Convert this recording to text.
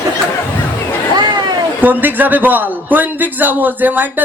কোন দিক যাবে বল? কোন দিক যাবো? যে মাইকটা।